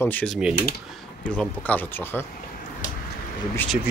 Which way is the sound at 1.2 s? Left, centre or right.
Centre.